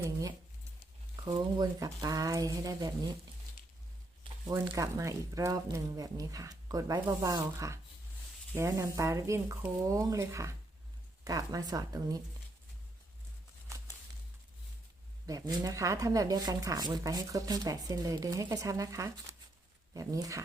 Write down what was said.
อย่างเงี้ย โค้งวนกลับไปให้ได้แบบนี้ วนกลับมาอีกรอบหนึ่งแบบนี้ค่ะ กดไว้เบาๆค่ะ แล้วนำปลายริบบิ้นโค้งเลยค่ะ กลับมาสอดตรงนี้ แบบนี้นะคะทำแบบเดียวกันค่ะ วนไปให้ครบทั้ง8เส้นเลย ดึงให้กระชับนะคะ แบบนี้ค่ะ